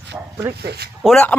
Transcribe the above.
Wala.